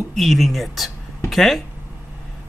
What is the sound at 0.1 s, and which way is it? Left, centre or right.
Speech, centre.